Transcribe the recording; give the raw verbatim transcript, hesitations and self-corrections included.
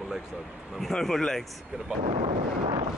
Legs though. No more, no more legs. Get a button.